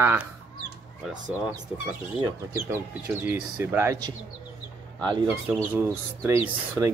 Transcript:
Olha só, estou fracozinho. Aqui tem um pitinho de Sebright. Ali nós temos os três